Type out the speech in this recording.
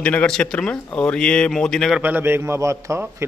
मोदी नगर क्षेत्र में, और ये मोदी नगर पहले बेगमाबाद था, फिर